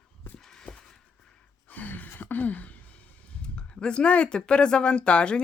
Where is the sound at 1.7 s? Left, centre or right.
Left.